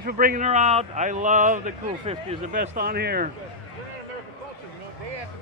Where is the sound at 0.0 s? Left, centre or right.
Centre.